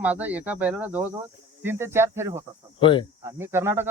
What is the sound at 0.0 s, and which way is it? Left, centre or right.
Speech, centre.